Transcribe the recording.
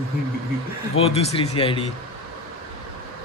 वो दूसरी CID।